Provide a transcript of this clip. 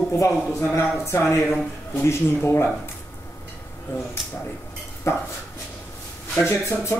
Povahu, to znamená oceán je jenom pod jižním pólem. Tady. Tak. Takže co